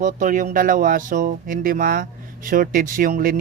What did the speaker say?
Putol yung dalawa, so hindi ma-shortage yung linya.